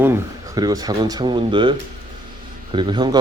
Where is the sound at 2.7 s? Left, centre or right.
Centre.